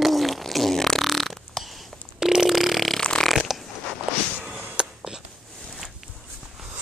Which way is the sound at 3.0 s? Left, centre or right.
Centre.